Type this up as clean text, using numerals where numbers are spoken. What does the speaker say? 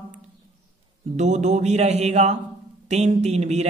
2 2 भी रहेगा, 3 3 भी।